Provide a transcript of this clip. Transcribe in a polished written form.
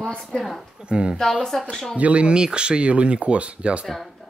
Aspirat. Dar a lăsat așa un El e mic și e lunicos de asta. Da, da.